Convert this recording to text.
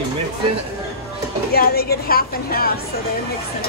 Mix it? Yeah, they did half and half, so they're mixing.